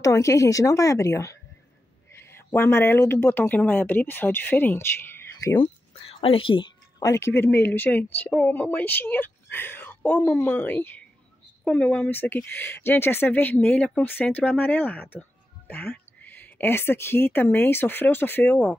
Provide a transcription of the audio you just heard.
Botão aqui, gente, não vai abrir, ó. O amarelo do botão que não vai abrir, pessoal, é diferente, viu? Olha aqui. Olha que vermelho, gente. Ô, mamãezinha. Ô, mamãe. Como eu amo isso aqui. Gente, essa é vermelha com centro amarelado, tá? Essa aqui também sofreu, sofreu, ó.